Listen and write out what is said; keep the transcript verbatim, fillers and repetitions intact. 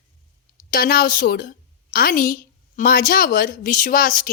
तणाव सोड आणि माझ्यावर विश्वास ठेव.